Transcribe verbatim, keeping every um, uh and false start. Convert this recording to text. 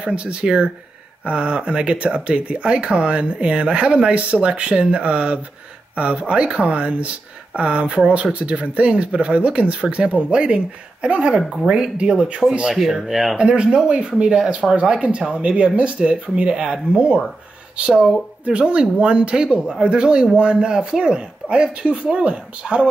Preferences here, uh, and I get to update the icon, and I have a nice selection of, of icons um, for all sorts of different things. But if I look in this, for example, in lighting, I don't have a great deal of choice here. Selection, yeah. And there's no way for me to, as far as I can tell, and maybe I've missed it, for me to add more. So there's only one table, or there's only one uh, floor lamp. I have two floor lamps. How do